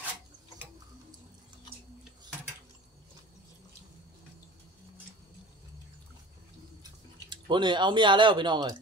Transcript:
ຜູ້ນີ້ເອົາເມຍແລ້ວພີ່ນ້ອງເອີຍ.